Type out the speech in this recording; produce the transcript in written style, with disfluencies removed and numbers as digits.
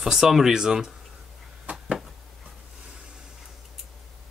For some reason.